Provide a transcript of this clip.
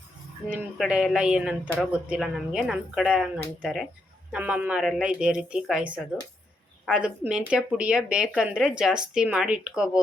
ನಿಮ್ಮ ಕಡೆ ಎಲ್ಲ ಏನಂತಾರೋ ಗೊತ್ತಿಲ್ಲ ನಮಗೆ, ನಮ್ಮ ಕಡೆ ಹಂಗೆ ಅಂತಾರೆ. ನಮ್ಮಮ್ಮರೆಲ್ಲ ಇದೇ ರೀತಿ ಕಾಯಿಸೋದು. ಅದು ಮೆಂತ್ಯ ಪುಡಿಯ ಬೇಕಂದರೆ ಜಾಸ್ತಿ ಮಾಡಿ ಇಟ್ಕೋಬೋದು.